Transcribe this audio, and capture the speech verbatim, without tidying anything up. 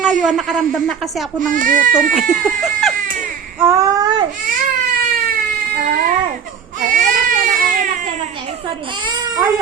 Ngayon, nakaramdam na kasi ako ng gutom. Ay! Ay! Ay, anak, anak, ay, anak, anak, ay, sorry na. Ay,